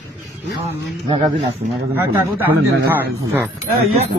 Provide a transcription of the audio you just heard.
Magazine আছে, magazine খোলেন, magazine.